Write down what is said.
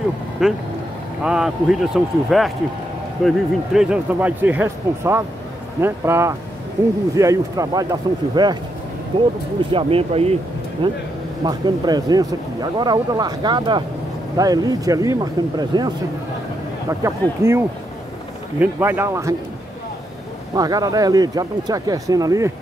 Né? A Corrida São Silvestre 2023, ela vai ser responsável, né, para conduzir aí os trabalhos da São Silvestre, todo o policiamento aí, né, marcando presença aqui. Agora a outra largada da elite ali, marcando presença. Daqui a pouquinho a gente vai dar a largada da elite, já estão se aquecendo ali.